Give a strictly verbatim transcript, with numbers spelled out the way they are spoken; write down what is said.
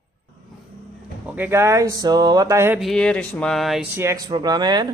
Okay guys, so what I have here is my C X programmer.